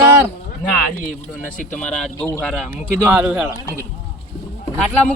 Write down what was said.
ના, એ બધું નસીબ તમારા આજ બહુ સારા. મૂકી દો. સારું, હેડો. મૂકી દો. ખાટલા.